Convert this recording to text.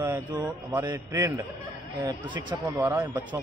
जो हमारे ट्रेंड प्रशिक्षकों द्वारा इन बच्चों।